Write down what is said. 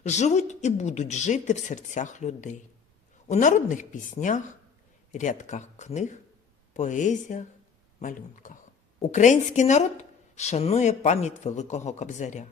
Живуть і будуть жити в серцях людей, у народних піснях, рядках книг, поезіях, малюнках. Український народ шанує пам'ять Великого Кобзаря.